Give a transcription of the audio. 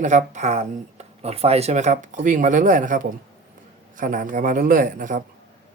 นะครับ ผ่านหลอดไฟใช่ไหมครับก็วิ่งมาเรื่อยๆนะครับผม ขนานกันมาเรื่อยๆนะครับ